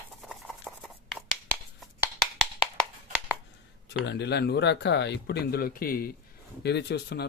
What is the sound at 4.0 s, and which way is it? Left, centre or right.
Speech, left.